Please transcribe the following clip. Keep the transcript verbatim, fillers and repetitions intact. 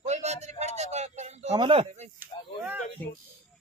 कोई बात नहीं, खड़े कमल।